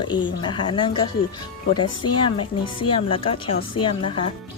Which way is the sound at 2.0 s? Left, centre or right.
Left.